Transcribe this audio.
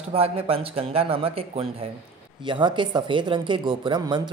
भाग में पंचगंगा नामक एक कुंड है। यहाँ के सफ़ेद रंग के गोपुरम मंत्र